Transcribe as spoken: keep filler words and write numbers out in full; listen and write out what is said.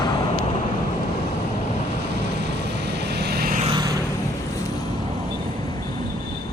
(no speech)